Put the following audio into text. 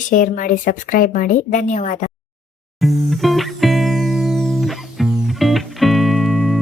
Share ಮಾಡಿ, subscribe ಮಾಡಿ. ಧನ್ಯವಾದ.